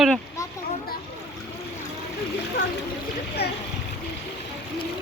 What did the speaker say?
Bakalım.